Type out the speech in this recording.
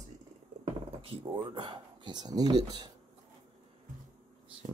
Keyboard, in case I need it.